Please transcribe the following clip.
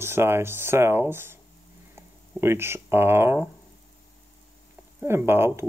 Size cells, which are about